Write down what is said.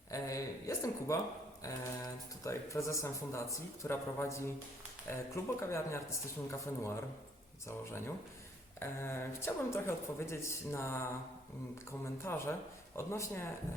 Jestem Kuba, tutaj prezesem fundacji, która prowadzi klubokawiarnię artystyczną Cafe Noir w założeniu. Chciałbym trochę odpowiedzieć na komentarze odnośnie